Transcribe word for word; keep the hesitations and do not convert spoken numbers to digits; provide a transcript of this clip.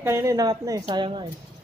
Kanina inangat na eh, sayang nga eh.